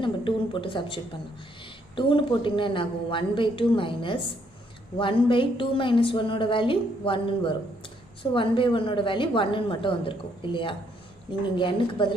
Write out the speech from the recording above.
நம்ம டூன்னு போட்டு சப்ஸ்டியூட் பண்ணலாம். டூன்னு போட்டிங்கன்னா என்ன ஆகும்? 1 by 2 minus 1 by 2 minus ஒன்னோட வேல்யூ ஒன்னுன்னு வரும். ஸோ 1 பை ஒன்னோட வேல்யூ ஒன்னுன்னு மட்டும் வந்திருக்கும் இல்லையா? நீங்கள் இங்கே என்னுக்கு பதிலாக.